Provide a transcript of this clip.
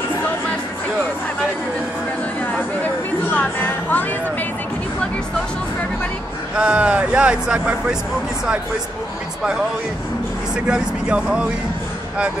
So much for taking your time out of your busy schedule. Yeah, it means a lot, man. Holly is amazing. Can you plug your socials for everybody? Yeah, it's like my Facebook. It's like Facebook Beats by Holly. Instagram is Miguel Holly, and